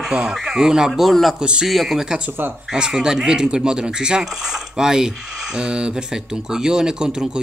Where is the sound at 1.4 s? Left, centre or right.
Centre.